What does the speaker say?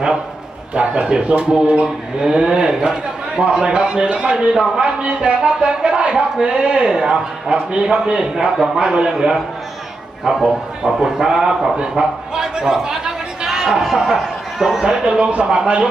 ครับจากเกษตรสมบูรณ์นี่ครับมอบเลยครับมีไม่มีดอกไม้มีแต่นับแต่ก็ได้ครับนี่เอาครับมีครับมีนะครับดอกไม้เรายังเหลือ ครับผมขอบคุณครับขอบคุณครับก็ สงสัยจะลงสมัครนายก